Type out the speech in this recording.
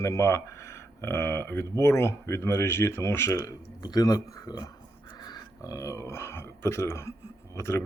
Нема відбору від мережі, тому що будинок потребляє.